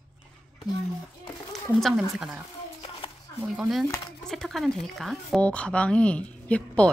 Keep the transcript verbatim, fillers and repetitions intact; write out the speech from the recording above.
음, 공장 냄새가 나요. 뭐 이거는 세탁하면 되니까. 어, 가방이 예뻐요.